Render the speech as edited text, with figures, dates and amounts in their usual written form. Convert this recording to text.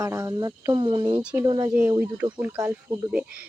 আর আমার তো মনেই ছিল না যে ওই দুটো ফুল কাল ফুটবে।